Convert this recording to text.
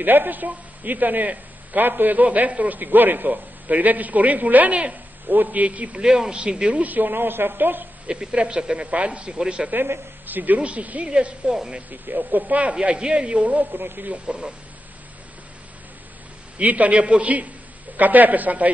Έφεσο, ήτανε κάτω εδώ δεύτερο στην Κόρινθο. Περί δε της Κορίνθου λένε ότι εκεί πλέον συντηρούσε ο ναός αυτός, επιτρέψατε με πάλι, συγχωρήσατε με, συντηρούσε 1000 πόρνες είχε, κοπάδι, αγέλη ολόκληρων 1000 πορνών. Ήταν η εποχή, κατέπεσαν τα